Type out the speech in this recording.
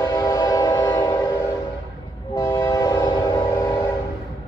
(no speech)